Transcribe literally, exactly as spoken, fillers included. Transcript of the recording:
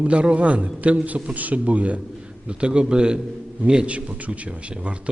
Obdarowany tym, co potrzebuje do tego, by mieć poczucie właśnie wartości.